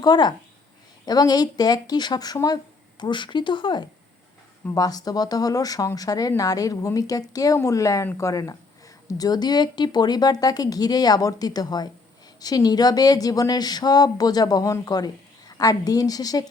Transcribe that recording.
করা? এবং এই ত্যাগ কি সবসময় পুরস্কৃত হয়? বাস্তবতা হলো, সংসারে নারীর ভূমিকা কেউ মূল্যায়ন করে না। যদিও একটি পরিবার তাকে ঘিরেই আবর্তিত হয়। সে নীরবে জীবনের সব বোঝা বহন করে, আর দিন শেষে।